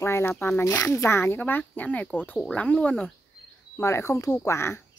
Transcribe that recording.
Này là toàn là nhãn già như các bác, nhãn này cổ thụ lắm luôn rồi mà lại không thu quả.